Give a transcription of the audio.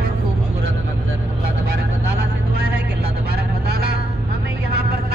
खूबसूरत मंजर। अल्लाह तबारक व तआला से दुआ है कि अल्लाह तबारक व तआला हमें यहाँ पर।